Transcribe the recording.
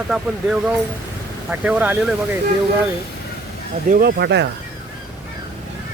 आता आपण देवगाव फाट्यावर आलेलो आहे. बघा, हे देवगाव आहे, हा देवगाव फाटा आहे हा.